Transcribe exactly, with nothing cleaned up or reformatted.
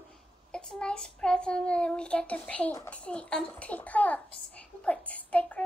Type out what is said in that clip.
It's a nice present and we get to paint the empty cups and put stickers.